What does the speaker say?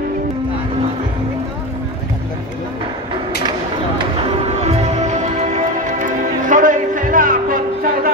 Sau đây sẽ là phần trao giải.